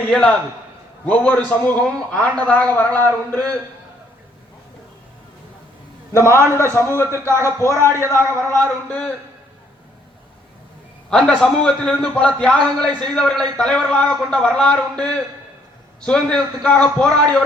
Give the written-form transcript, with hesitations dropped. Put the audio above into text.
இயலாது. ஒவ்வொரு சமூகமும் ஆண்டதாக வரலாறு உண்டு. இந்த மானுட சமூகத்திற்காக போராடியதாக வரலாறு உண்டு. அந்த சமூகத்திலிருந்து பல தியாகங்களை செய்தவர்களை தலைவர்களாக கொண்ட வரலாறு உண்டு. சுதந்திரத்துக்காக போராடியவர்கள்.